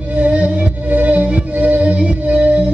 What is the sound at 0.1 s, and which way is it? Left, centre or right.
Music, right.